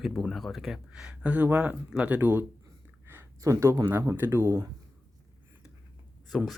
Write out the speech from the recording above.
เพชรบูรณ์นะเขาจะแก้ก็คือว่าเราจะดู ส่วนตัวผมนะ ผมจะดู ทรง